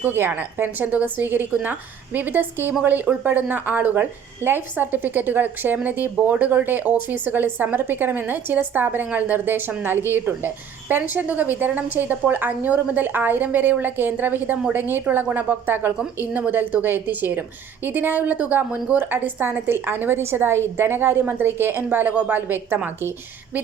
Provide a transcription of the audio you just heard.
ാണ്. പെൻഷൻ തുക സ്വീകരിക്കുന്ന വിവിധ സ്കീമുകളിൽ ഉൾപ്പെടുന്ന ആളുകൾ ലൈഫ് സർട്ടിഫിക്കറ്റുകൾ ക്ഷേമനിധി ബോർഡുകളുടെ ഓഫീസുകളിൽ സമർപ്പിക്കണമെന്ന് ചില സ്ഥാപനങ്ങൾ നിർദ്ദേശം നൽകിയിട്ടുണ്ട്. പെൻഷൻ തുക വിതരണം ചെയ്തപ്പോൾ 500 മുതൽ 1000 വരെയുള്ള കേന്ദ്രവിഹിതം മുടങ്ങിയിട്ടുള്ള ഗുണഭോക്താക്കൾക്കും ഇന്നു മുതൽ തുക എത്തിച്ചേരും. ഇതിനായുള്ള തുക മുൻകൂർ അടിസ്ഥാനത്തിൽ അനുവദിച്ചതായി ധനകാര്യമന്ത്രി കെ.എൻ. ബാലഗോപാൽ വ്യക്തമാക്കി.